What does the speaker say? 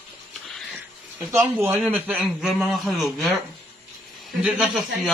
Ito ang buhay ni Mr. Angel, mga kalugi. Hindi na sosyal.